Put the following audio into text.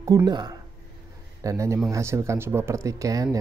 Guna dan hanya menghasilkan sebuah pertikaian.